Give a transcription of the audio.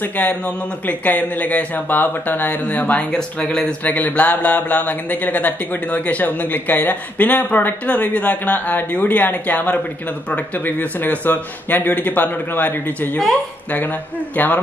ഒക്കെ ആയിരുന്നു, ഒന്നൊന്നും ക്ലിക്ക് ആയിരുന്നില്ല ഗൈസ്. ഞാൻ പാവപ്പെട്ടവനായിരുന്നു. ഞാൻ ഭയങ്കര സ്ട്രഗിൾ ചെയ്ത് struggle blah blah blah എന്തെങ്കിലുമൊക്കെ തട്ടിക്കൂട്ടി നോക്കി, പക്ഷേ ഒന്നും ക്ലിക്ക് ആയില്ല. പിന്നെ പ്രൊഡക്റ്റിന് റിവ്യൂ ഇതാക്കണ ഡ്യൂട്ടിയാണ് ക്യാമറ പിടിക്കുന്നത് പ്രൊഡക്റ്റ് റിവ്യൂസിനൊക്കെ. സോ ഞാൻ ഡ്യൂട്ടിക്ക് പറഞ്ഞു കൊടുക്കണ ആ ഡ്യൂട്ടി ചെയ്യും. ഇതാക്കണ ക്യാമറ.